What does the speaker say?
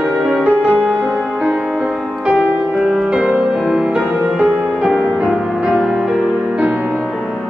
(no speech)